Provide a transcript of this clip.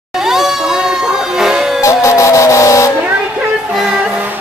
Fire Department. Merry Christmas!